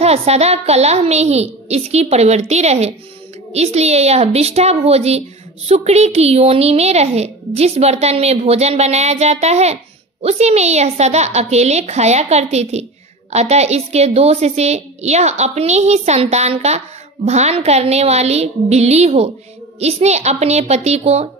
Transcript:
सदा कलह में ही इसकी प्रवृत्ति रहे, इसलिए यह विष्ठा भोजी सुकड़ी की योनि में रहे। जिस बर्तन में भोजन बनाया जाता है उसी में यह सदा अकेले खाया करती थी। अतः इसके दोष से यह अपनी ही संतान का भान करने वाली बिल्ली हो। इसने अपने पति को।